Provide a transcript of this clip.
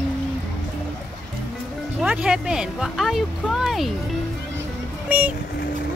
What happened? Why are you crying? Me?